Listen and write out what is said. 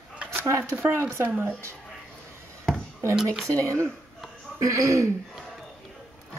I have to frog so much. And then mix it in.